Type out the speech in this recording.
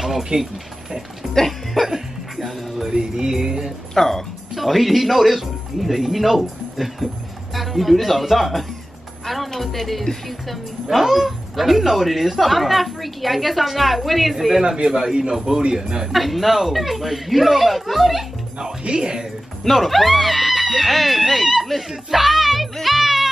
I'm kinky. Y'all know what it is. Oh, he know this one. He know. You do this all the time. I don't know what that is. Can you tell me? Huh? You know what it is. Stop. I'm not freaky. I guess I'm not. What is it? It better not be about eating no booty or nothing. No, but you know about this one. No, he has. No, the fuck. Hey, listen. Time out.